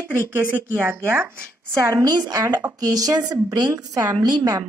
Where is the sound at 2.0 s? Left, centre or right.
Right.